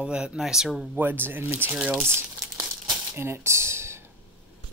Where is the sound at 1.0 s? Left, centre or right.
Right.